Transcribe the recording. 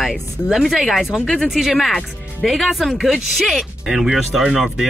Guys, let me tell you guys, HomeGoods and TJ Maxx, they got some good shit. And we are starting off day